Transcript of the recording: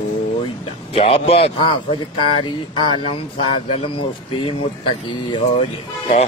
نہ۔ کیا بات۔ حافظ، قاری، عالم، فاضل، مفتی، متقی ہو جے۔